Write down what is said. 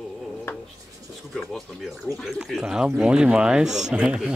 Desculpe a voz, tá meio rouca aí, porque Tá bom demais.